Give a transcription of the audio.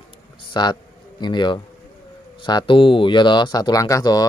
Saat ini ya. Satu ya toh, satu langkah toh.